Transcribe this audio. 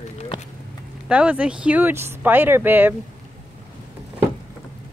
That was a huge spider, babe.